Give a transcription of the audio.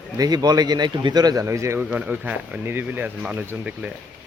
দেখি বলে কিনা, একটু ভিতরে যান, ওই যে ওইখানে নিরিবিলি আছে, মানুষজন দেখলে।